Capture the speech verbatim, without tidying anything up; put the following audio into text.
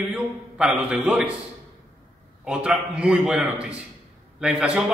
Para los deudores. Otra muy buena noticia. La inflación